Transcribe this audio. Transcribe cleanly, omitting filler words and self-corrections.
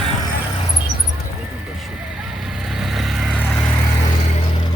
দেখুন দর্শক।